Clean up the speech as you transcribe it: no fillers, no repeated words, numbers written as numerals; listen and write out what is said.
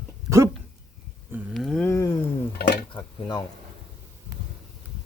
พึบ หอมคักพี่น้อง